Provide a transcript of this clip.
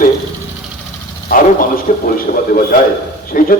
আরো মানুষকে পরিষেবা দেওয়া যায়, সেই জন্য।